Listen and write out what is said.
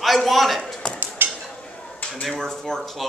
I want it. And they were foreclosed.